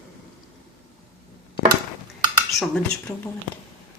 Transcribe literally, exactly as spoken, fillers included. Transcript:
Що будеш пробувати?